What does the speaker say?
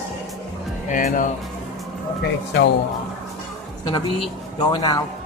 And okay, so it's gonna be going out.